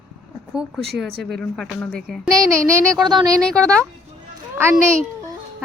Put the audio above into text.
খুব খুশি হয়েছে বেলুন ফাটানো দেখে। নেই নেই নেই নেই করে দাও, নেই নেই করে দাও, আর নেই।